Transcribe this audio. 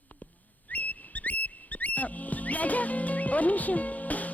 ராஜா, ஒரு நிமிஷம்.